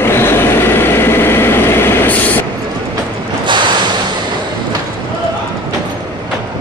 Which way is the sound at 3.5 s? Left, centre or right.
Right.